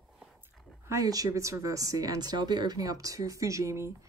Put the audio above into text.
Hi YouTube, it's Reversi, and today I'll be opening up two Fujimi